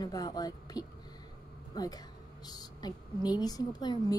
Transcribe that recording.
About like maybe single player, maybe.